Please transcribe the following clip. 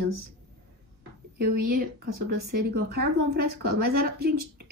Eu ia com a sobrancelha igual carvão pra escola. Mas era, gente,